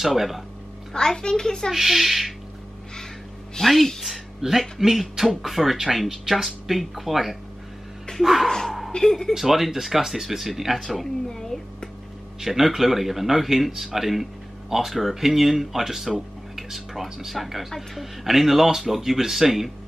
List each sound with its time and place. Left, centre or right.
0.0 s speech: centre
0.9 s a child's voice: centre
1.7 s speech: centre
3.6 s speech: centre
8.5 s speech: centre
9.3 s speech: centre
11.2 s a child's voice: centre
12.4 s speech: centre